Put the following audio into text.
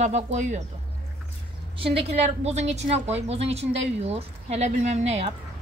Dolaba koyuyordu. Şimdikiler buzun içine koy, buzun içinde yoğur. Hele bilmem ne yap.